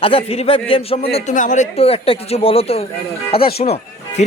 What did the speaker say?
আচ্ছা, free fire game সম্বন্ধে তুমি আমার একটু একটা কিছু বলো তো। আচ্ছা শোনো।